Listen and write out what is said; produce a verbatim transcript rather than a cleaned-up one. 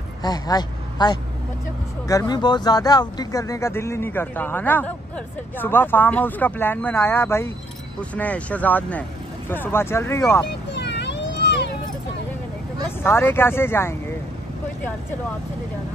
हाय हाय हाय, गर्मी बहुत ज्यादा, आउटिंग करने का दिल ही नहीं करता है ना। सुबह फार्म हाउस का प्लान बनाया है भाई उसने, शहजाद ने, तो सुबह चल रही हो आप? सारे कैसे जाएंगे? कोई तैयार, चलो आप चले जाना।